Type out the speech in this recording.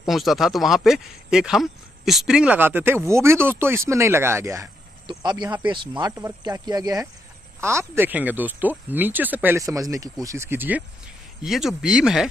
पहुंचता था तो वहां पे एक हम स्प्रिंग लगाते थे, वो भी दोस्तों इसमें नहीं लगाया गया है। तो अब यहाँ पे स्मार्ट वर्क क्या किया गया है आप देखेंगे दोस्तों, नीचे से पहले समझने की कोशिश कीजिए। ये जो बीम है,